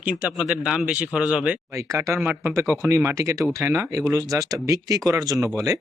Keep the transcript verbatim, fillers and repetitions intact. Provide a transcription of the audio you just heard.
কিন্তু আপনাদের দাম বেশি খরচ হবে। ভাই, কাটার মাঠ পাম্পে কখনোই মাটি কেটে উঠায় না, এগুলো জাস্ট বিক্রি করার জন্য বলে।